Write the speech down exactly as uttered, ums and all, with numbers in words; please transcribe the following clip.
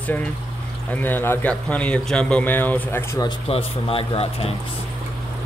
And then I've got plenty of jumbo males and extra large plus for my grot tanks.